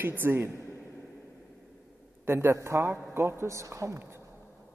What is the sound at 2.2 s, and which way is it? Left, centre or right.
Speech, right.